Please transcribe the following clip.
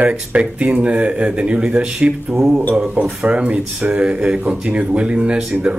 Expecting the new leadership to confirm its continued willingness in the